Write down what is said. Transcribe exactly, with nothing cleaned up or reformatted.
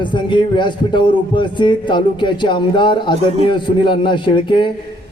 प्रसंगी व्यासपीठावर उपस्थित तालुक्याचे आमदार आदरणीय सुनील अण्णा शेळके.